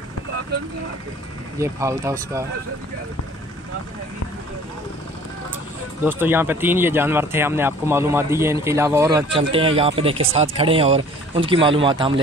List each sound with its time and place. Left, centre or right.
1.6 s speech: centre
6.0 s speech: centre